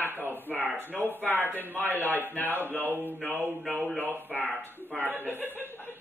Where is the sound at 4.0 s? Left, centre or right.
Right.